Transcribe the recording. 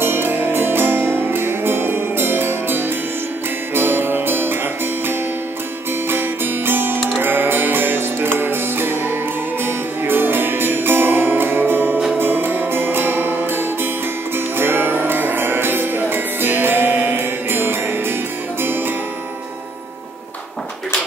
Hallelujah. Christ the Savior is born. Christ the Savior is born.